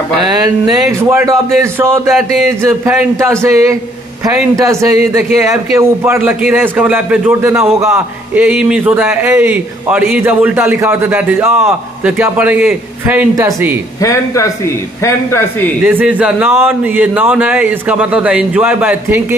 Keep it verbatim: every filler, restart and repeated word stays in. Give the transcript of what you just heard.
And next word of this show, that is fantasy. Fantasy, देखिए F के ऊपर लकीर है, इसका मतलब एफ पे जोर देना होगा। ए ई मीन्स होता है ए, और ई जब उल्टा लिखा होता है that is अ, तो क्या पढ़ेंगे? Fantasy. Fantasy, fantasy. This is a noun, ये नाउन है, इसका मतलब होता है enjoy by thinking.